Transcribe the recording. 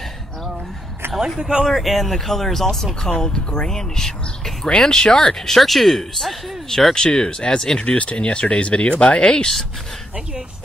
I like the color, and the color is also called Grand Shark. Grand Shark! Shark Shoes! Shark Shoes. Shark Shoes, as introduced in yesterday's video by Ace. Thank you, Ace.